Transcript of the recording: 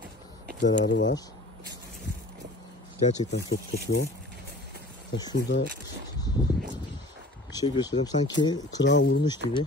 Zararı var. Gerçekten çok çok yoğun. Şurada bir şey göstereyim. Sanki kırağa vurmuş gibi.